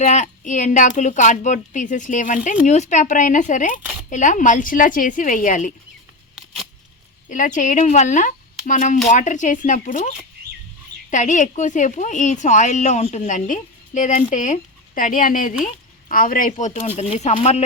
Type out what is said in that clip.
ఈ ఎండాకులు, cardboard pieces లేవంటే news paper అయినా సరే ఇలా మల్చ్లా చేసి వేయాలి. ఇలా చేయడం వలన మనం వాటర్ చేసినప్పుడు తడి ఎక్కువసేపు ఈ సాయిల్లో ఉంటుందండి. లేదంటే తడి అనేది ఆవిరైపోతూ ఉంటుంది. సమ్మర్లో.